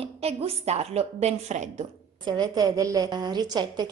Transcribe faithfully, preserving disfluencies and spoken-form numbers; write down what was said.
e gustarlo ben freddo. Se avete delle ricette